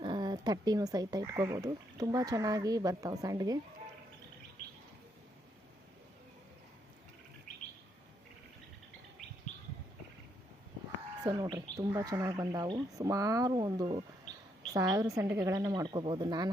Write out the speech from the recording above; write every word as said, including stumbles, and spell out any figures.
ತಟ್ಟಿನೂ ಸಹಿತ ಇಟ್ಕೋಬೋದು. ತುಂಬ ಚೆನ್ನಾಗಿ ಬರ್ತಾವೆ ಸಂಡಿಗೆ. ಸೊ ನೋಡಿರಿ, ತುಂಬ ಚೆನ್ನಾಗಿ ಬಂದಾವು. ಸುಮಾರು ಒಂದು ಸಾವಿರ ಸಂಡಿಗೆಗಳನ್ನು ಮಾಡ್ಕೋಬೋದು. ನಾನು.